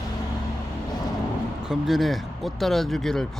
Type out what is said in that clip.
금전에 꽃 달아주기를.